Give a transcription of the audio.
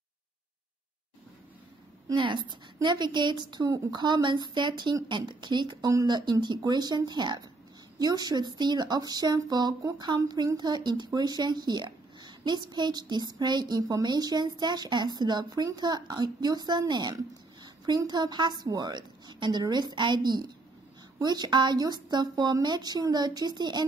Next, navigate to WooCommerce setting and click on the Integration tab. You should see the option for GooCon Printer Integration here. This page displays information such as the printer username, printer password, and race ID, which are used for matching the GCM.